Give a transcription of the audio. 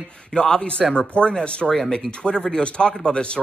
You know, obviously I'm reporting that story. I'm making Twitter videos talking about this story.